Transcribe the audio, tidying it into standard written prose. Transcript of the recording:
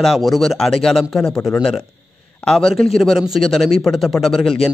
தலா ஒருவர் அடையாளம் காணப்பட்டுள்ளனர். அவர்கள் இருவரும் சுய தனிமைப்படுத்தப்பட்டவர்கள்.